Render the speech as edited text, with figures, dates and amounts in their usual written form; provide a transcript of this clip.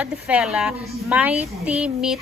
Fella Mighty Meat.